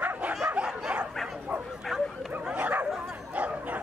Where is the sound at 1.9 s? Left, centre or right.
Centre.